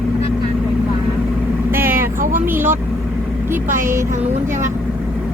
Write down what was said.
พนักงานหัวขวา แต่เขาก็มีรถ ที่ไปทางนู้นใช่ไหม?